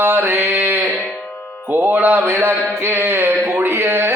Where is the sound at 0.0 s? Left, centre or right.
Right.